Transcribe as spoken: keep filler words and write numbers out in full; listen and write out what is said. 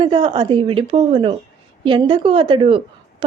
అది విడిపోవును. ఎండకు అతడు.